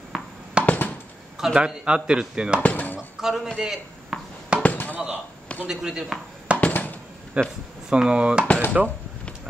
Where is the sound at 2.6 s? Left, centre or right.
Left.